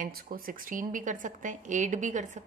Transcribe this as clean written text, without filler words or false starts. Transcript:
को 16 भी कर सकते हैं, 8 भी कर सकते।